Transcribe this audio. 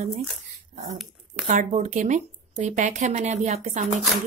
में कार्डबोर्ड के में। तो ये पैक है, मैंने अभी आपके सामने खोल।